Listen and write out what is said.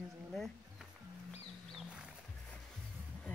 Sole.